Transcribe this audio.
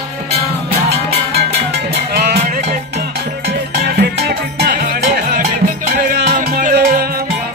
Hare Krishna, Hare Krishna, Krishna Krishna, Hare Hare, Hare Ram, Hare Ram.